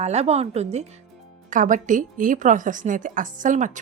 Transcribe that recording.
బాగుంటుంది. కాబట్టి ఈ ప్రాసెస్ని అయితే అస్సలు.